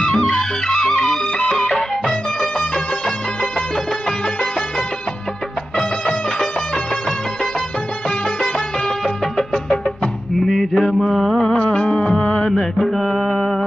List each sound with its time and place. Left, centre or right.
0.7 s music: centre
5.7 s music: centre
9.0 s music: centre
10.6 s mantra: centre
11.6 s music: left
12.5 s music: centre
13.0 s mantra: centre
13.4 s a sound: centre